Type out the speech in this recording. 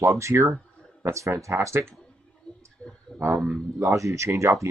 Plugs here. That's fantastic. Allows you to change out the